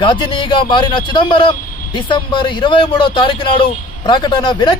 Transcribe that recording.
గజనీగా మారిన చిదంబరం డిసెంబర్ 23వ తారీఖు నాడు ప్రకటన వెనక్కి.